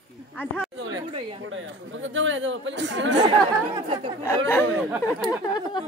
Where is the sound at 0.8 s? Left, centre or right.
Right.